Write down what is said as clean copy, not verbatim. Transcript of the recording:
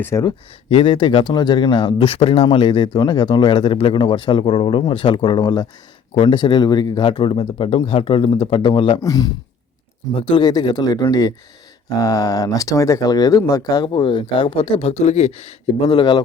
చేశారు. ఏదైతే గతంలో జరిగిన దుష్పరిణామాలు ఏదైతే ఉన్నాయో, గతంలో ఎడతెరిపి లేకుండా వర్షాలు కురవడం వల్ల కొండ చర్యలు విరిగి ఘాట్ రోడ్డు మీద పడడం, ఘాట్ రోడ్డు మీద పడడం వల్ల భక్తులకైతే గతంలో ఎటువంటి నష్టం అయితే కలగలేదు. కాకపోతే భక్తులకి ఇబ్బందులు.